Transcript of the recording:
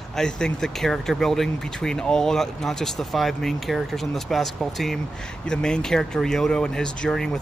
I think the character building between all, not just the five main characters on this basketball team, the main character Yodo and his journey with